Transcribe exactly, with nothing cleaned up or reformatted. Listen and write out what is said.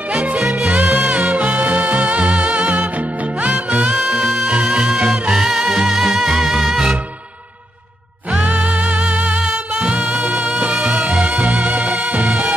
Che ci amiamo, amore. Amore.